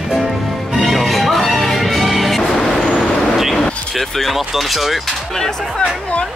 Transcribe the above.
Okej, flygande mattan, nu kör vi. Det är så föremål.